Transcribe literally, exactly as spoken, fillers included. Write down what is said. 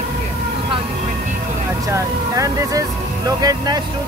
Year, two thousand twenty July. Acha, and this is located next to